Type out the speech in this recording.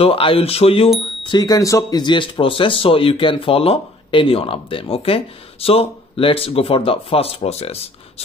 So I will show you three kinds of easiest process, so you can follow any one of them. Okay, so let's go for the first process.